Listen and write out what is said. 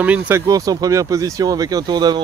Termine sa course en première position avec un tour d'avance.